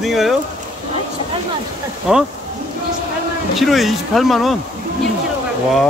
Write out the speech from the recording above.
어딘가요? 28만 원. 어? 28만 원. 키로에 28만 원? 1kg가. 와.